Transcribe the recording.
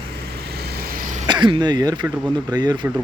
ಇನ್ನು air filter ಬಂದು dry air filter.